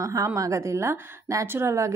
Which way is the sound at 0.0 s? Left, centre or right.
Right.